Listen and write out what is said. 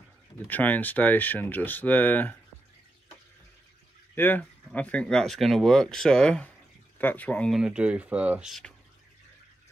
The train station just there. Yeah, I think that's going to work. So that's what I'm going to do first.